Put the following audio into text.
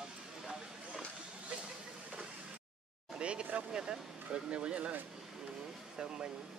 នេះគេត្រូវគ្នាទៅ ត្រូវគ្នាវិញឡើយ។ ទៅមិញ។